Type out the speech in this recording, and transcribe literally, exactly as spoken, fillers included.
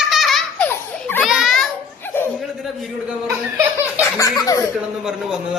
നിങ്ങൾ ഇതിനാ വീഡിയോ എടുക്കാൻ പറഞ്ഞു, വീഡിയോ എടുക്കണം എന്ന് പറഞ്ഞ് വന്നതാണ്.